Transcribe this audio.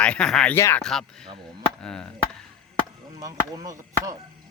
หายากครับ ครับผม คนบางคนก็ชอบ